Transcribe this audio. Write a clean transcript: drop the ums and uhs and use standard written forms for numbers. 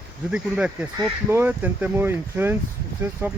যদি কোনোবাই কেছত লয়, তেন্তে মই ইঞ্চুৰেঞ্চ চব।